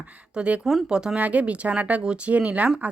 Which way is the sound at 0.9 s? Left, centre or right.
Centre.